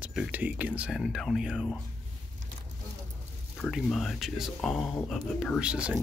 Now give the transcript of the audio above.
Boutique in San Antonio. Pretty much is all of the purses and